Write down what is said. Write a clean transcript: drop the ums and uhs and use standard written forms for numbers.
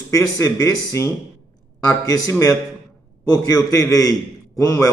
Perceber sim aquecimento, porque eu terei, como é